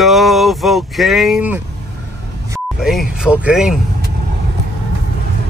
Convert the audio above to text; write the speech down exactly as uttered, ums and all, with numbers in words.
Go, Volcane. F me, Volcane.